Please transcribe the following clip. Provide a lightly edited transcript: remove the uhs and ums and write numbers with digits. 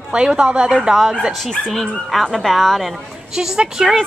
Play with all the other dogs that she's seen out and about, and she's just a curious